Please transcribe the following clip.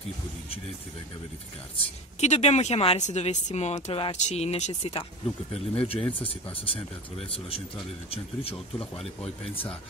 Tipo di incidente venga a verificarsi. Chi dobbiamo chiamare se dovessimo trovarci in necessità? Dunque, per l'emergenza si passa sempre attraverso la centrale del 118, la quale poi pensa